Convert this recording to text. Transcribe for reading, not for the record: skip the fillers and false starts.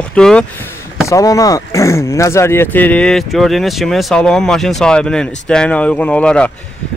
Yoxdur. Salona nəzər yetirik. Gördüyünüz kimi salon maşın sahibinin istəyinə uyğun olaraq.